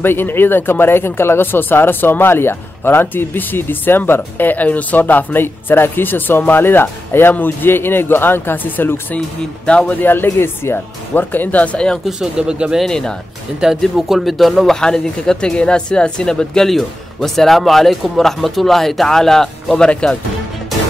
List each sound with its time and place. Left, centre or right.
0.0 s speech: left
9.7 s speech: centre
9.9 s speech: left; by 12.0 s centre
12.1 s speech: centre
12.8 s speech: centre
13.6 s speech: centre
14.8 s speech: centre
19.7 s speech: centre